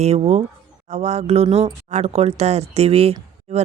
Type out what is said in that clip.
ನೀವು ಯಾವಾಗ್ಲೂ ಮಾಡ್ಕೊಳ್ತಾ ಇರ್ತೀವಿ.